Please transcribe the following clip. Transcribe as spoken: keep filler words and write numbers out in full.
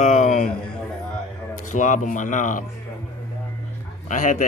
Um, slob on my knob. I had that.